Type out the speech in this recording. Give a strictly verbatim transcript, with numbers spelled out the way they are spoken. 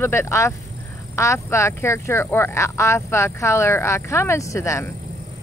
Bit off, off uh, character or off uh, collar uh, comments to them.